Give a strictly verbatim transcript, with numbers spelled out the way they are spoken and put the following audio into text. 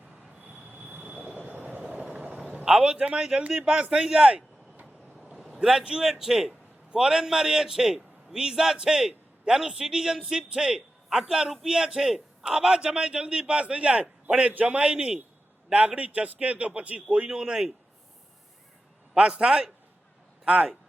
આવો જમાઈ જલ્દી પાસ થઈ જાય. ગ્રેજ્યુએટ છે, ફોરેનમાં રહે છે, વિઝા છે, ત્યાંનું સિટીઝનશીપ છે, આટલા રૂપિયા છે, આવા જમાઈ જલ્દી પાસ થઈ જાય. પણ એ જમાઈની ડાગડી ચસકે તો પછી કોઈનો નહીં. પાસ થાય? થાય.